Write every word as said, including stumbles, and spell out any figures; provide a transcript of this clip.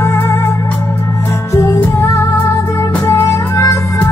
기억을 빼앗아.